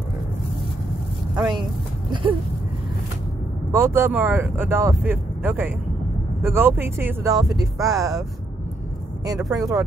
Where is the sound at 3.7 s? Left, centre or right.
Centre.